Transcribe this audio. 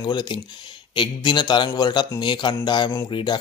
ඉතින් එක් දින තරඟවලටත් මේ කණ්ඩායමම ක්‍රීඩා.